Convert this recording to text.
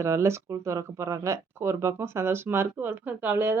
நாளில் ஸ்கூல் திறக்க போகிறாங்க. ஒரு பக்கம் சந்தோஷமாக இருக்குது, ஒரு பக்கம் கவலையாக தான்.